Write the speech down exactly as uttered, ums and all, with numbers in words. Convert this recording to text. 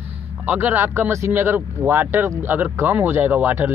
अगर आपका मशीन में अगर वाटर अगर कम हो जाएगा, वाटर।